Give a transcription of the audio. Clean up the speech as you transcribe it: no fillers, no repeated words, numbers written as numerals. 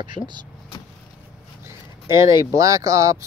And a Black Ops.